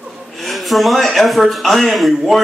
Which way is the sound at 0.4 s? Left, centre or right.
Centre.